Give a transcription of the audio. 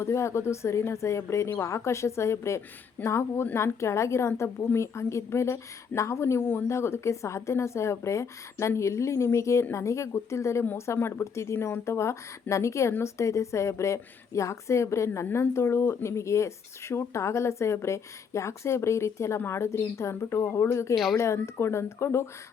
ಮದುವೆ ಆಗೋದು ಸರಿನಾ ಸಾಹೇಬ್ರೆ? ನೀವು ಆಕಾಶ ಸಾಹೇಬ್ರೆ, ನಾನು ಕೆಳಗಿರೋ ಅಂಥ ಭೂಮಿ. ಹಂಗಿದ್ಮೇಲೆ ನಾವು ನೀವು ಒಂದಾಗೋದಕ್ಕೆ ಸಾಧ್ಯನಾ ಸಾಹೇಬ್ರೆ? ನಾನು ಎಲ್ಲಿ ನಿಮಗೆ ನನಗೆ ಗೊತ್ತಿಲ್ಲದಲೇ ಮೋಸ ಮಾಡಿಬಿಡ್ತಿದ್ದೀನೋ ಅಂತವ ನನಗೆ ಅನ್ನಿಸ್ತಾ ಇದೆ ಸಾಹೇಬ್ರೆ. ಯಾಕೆ ಸಾಹೇಬ್ರೆ, ನನ್ನಂತೋಳು ನಿಮಗೆ ಶೂಟ್ ಆಗಲ್ಲ ಸಾಹೇಬ್ರೆ. ಯಾಕೆ ಸಾಹೇಬ್ರೆ ಈ ರೀತಿ ಎಲ್ಲ ಮಾಡಿದ್ರಿ ಅಂತ ಅಂದ್ಬಿಟ್ಟು ಅವಳಿಗೆ ಅವಳೇ ಅಂದ್ಕೊಂಡು ಅಂದ್ಕೊಂಡು.